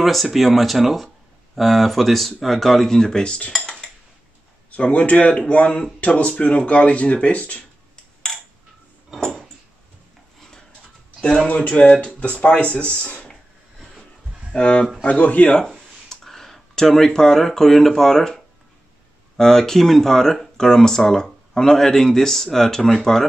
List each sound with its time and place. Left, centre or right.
0.0 s speech: centre; by 3.5 s left
3.5 s dishes: centre
4.9 s speech: left
7.9 s a sound: centre
11.4 s speech: left
14.6 s speech: centre
15.6 s speech: centre